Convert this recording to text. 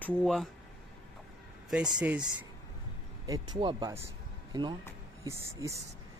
Tour versus a tour bus. You know, it's